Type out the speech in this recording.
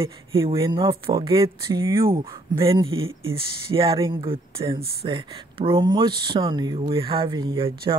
He will not forget you when he is sharing good things. Promotion you will have in your job.